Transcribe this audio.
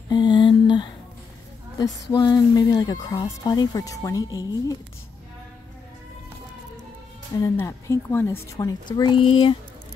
And this one, maybe like a crossbody for 28. And then that pink one is 23.